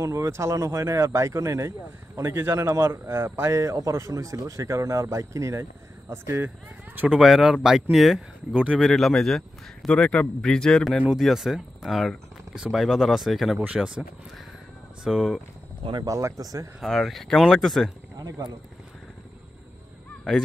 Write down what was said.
তেমনভাবে চালানো হয় নাই আর বাইকও নেই নাই। অনেকেই জানেন আমার পায়ে অপারেশন হয়েছিল, সে কারণে আর বাইক কিনি নাই। আজকে ছোট ভাইয়ের আর বাইক নিয়ে ঘুরতে বেরিলাম। এই যে ধরে একটা ব্রিজের মানে নদী আছে আর কিছু ভাই বাদার আছে এখানে বসে আছে। সো অনেক ভালো লাগতেছে। আর কেমন লাগতেছে? অনেক ভালো। এই।